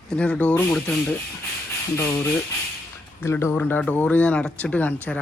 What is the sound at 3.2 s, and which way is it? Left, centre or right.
Speech, centre.